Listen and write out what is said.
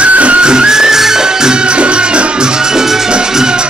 (no speech)